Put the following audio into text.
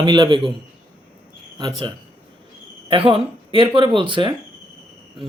জামিলা বেগম। আচ্ছা, এখন এরপরে বলছে।